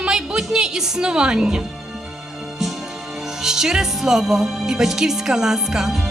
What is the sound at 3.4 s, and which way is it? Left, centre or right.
Speech, centre.